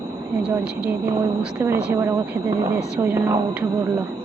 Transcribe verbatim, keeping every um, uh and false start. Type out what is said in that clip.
জল ছিটিয়ে দিয়ে ওই বুঝতে পেরেছি এবার ওকে খেতে দিতে এসছে, ওই জন্য ও উঠে পড়লো।